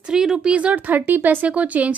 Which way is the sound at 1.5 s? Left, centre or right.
Right.